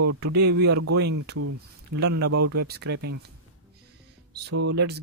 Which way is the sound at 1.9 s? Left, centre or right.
Right.